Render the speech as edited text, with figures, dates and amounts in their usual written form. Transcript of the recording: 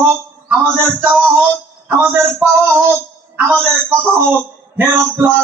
হোক, আমাদের চাওয়া হোক, আমাদের পাওয়া হোক, আমাদের কথা হোক, হে রব্বুল।